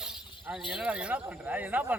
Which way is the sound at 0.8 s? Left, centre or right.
Right.